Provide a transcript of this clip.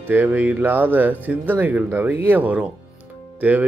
தேவையில்லாத சிந்தனைகள் நிறைய வரும்.